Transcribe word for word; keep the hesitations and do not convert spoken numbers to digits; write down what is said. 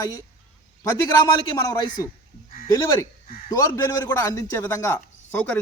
పది గ్రామాలకి మనం rice delivery, door delivery కూడా అందించే విధంగా సౌకర్యం.